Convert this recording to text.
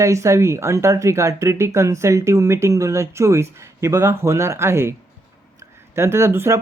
40वी Antarctica treaty कन्सल्टिव्ह meeting 2024 ही बघा होणार आहे. त्यानंतरचा दुसरा.